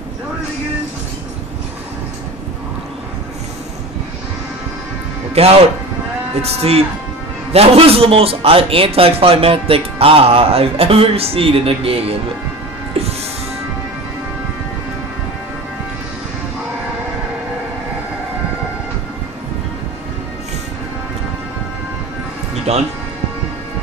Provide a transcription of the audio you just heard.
Is that what I think it is? Look out! It's the... That was the most anticlimactic ah I've ever seen in a game. You done?